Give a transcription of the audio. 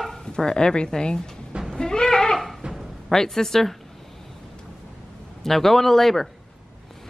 For everything. Right, sister? Now go into labor.